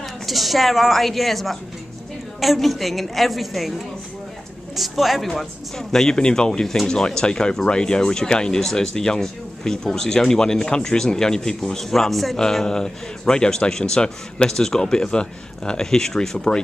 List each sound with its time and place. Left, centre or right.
0.3 s a woman's voice: centre